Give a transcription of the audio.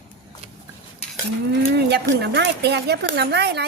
อย่าพึ่งน้ำลายแตก อย่าพึ่งน้ำลายไหล